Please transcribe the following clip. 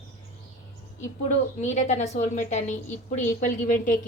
ఇప్పుడు మీరే తన సోల్మేట్ అని, ఇప్పుడు equal give and take.